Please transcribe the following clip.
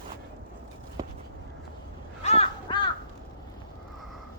(no speech)